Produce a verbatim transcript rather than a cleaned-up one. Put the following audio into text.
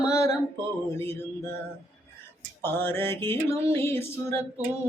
மரம் போலிருந்தா பாரகிலும் நீர் சுரக்கும்.